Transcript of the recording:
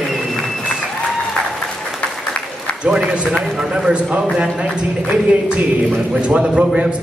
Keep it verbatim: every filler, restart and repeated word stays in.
Joining us tonight are members of that nineteen eighty-eight team, which won the program's